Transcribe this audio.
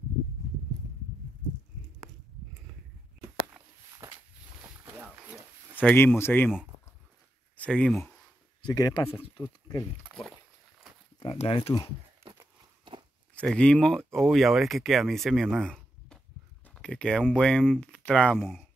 Seguimos, seguimos. Seguimos. Si quieres pasas tú, Kelvin. Dale tú. Seguimos. Uy, ahora es que queda, me dice mi hermano. Que queda un buen tramo.